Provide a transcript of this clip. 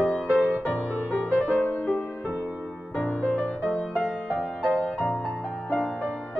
(no speech)